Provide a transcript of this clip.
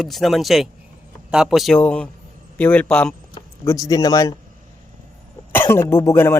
Goods naman siya eh. Tapos yung fuel pump, goods din naman. Nagbubuga naman.